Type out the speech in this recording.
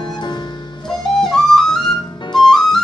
(no speech)